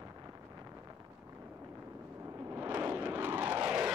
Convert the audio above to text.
(no speech)